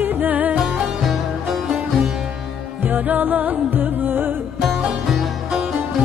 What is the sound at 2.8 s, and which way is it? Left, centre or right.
Music, right.